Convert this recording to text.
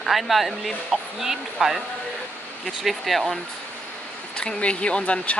Einmal im Leben auf jeden Fall. Jetzt schläft er und jetzt trinken wir hier unseren Chai.